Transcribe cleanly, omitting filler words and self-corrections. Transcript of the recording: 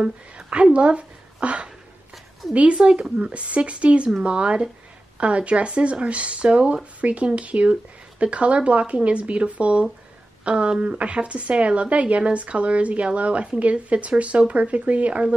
I love these like 60s mod dresses are so freaking cute. The color blocking is beautiful. I have to say I love that Yenna's color is yellow. I think it fits her so perfectly.